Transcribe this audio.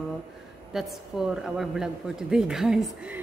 That's for our vlog for today, guys.